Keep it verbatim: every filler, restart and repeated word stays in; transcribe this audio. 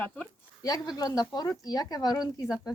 Jak wygląda poród i jakie warunki zapewnia?